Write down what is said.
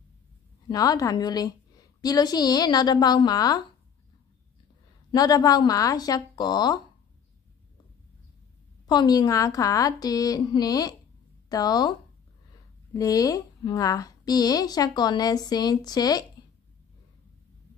နော်ဒါမျိုးလေး။ပြီးလို့ရှိရင်နောက်တစ်ပေါက်မှာရက်ကောဖော်မီ5ခါ1 2 3 4 5ပြီးရင်ရက်ကောနဲ့စင်းချိတ်။